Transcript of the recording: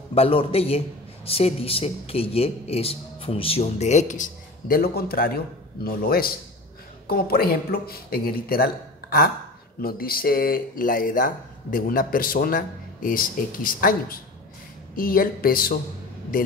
Valor de y, se dice que y es función de x. De lo contrario, no lo es. Como por ejemplo, en el literal A nos dice la edad de una persona es x años y el peso del